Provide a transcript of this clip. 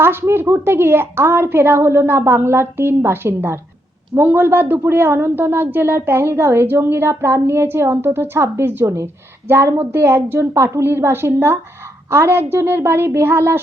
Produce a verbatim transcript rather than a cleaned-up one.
কাশ্মীর ঘুরতে গিয়ে আর ফেরা হলো না বাংলার তিন বাসিন্দার। মঙ্গলবার দুপুরে অনন্তনাগ জেলার পেহেলগাঁওয়ে জঙ্গিরা প্রাণ নিয়েছে অন্তত ছাব্বিশ জনের, যার মধ্যে একজন পাটুলির বাসিন্দা, আর একজনের বাড়ি বেহালা।